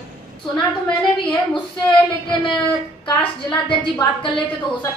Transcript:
सुना तो मैंने भी है मुझसे, लेकिन काश जिलाध्यक्ष जी बात कर लेते तो हो सकता।